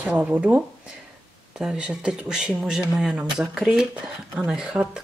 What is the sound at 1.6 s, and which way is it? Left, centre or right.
Speech, centre.